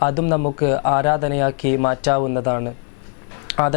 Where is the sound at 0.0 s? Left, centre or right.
Centre.